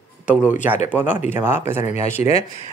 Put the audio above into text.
သုံးလို့ရတယ်ပေါ့နော်။ဒီထဲမှာပိုက်ဆံတွေအများကြီးရှိတယ်။